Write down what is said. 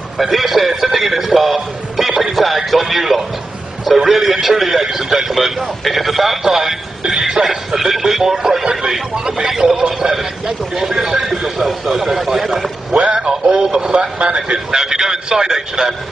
And he's here sitting in his car, keeping tags on New Lot. So really and truly, ladies and gentlemen, it is about time that you dress a little bit more appropriately for being caught on telly. You should be ashamed of yourself, sir, dressed like that. Where are all the fat mannequins? Now, if you go inside H&M,